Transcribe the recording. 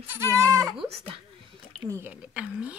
Frío no me gusta. Dígale, a mí.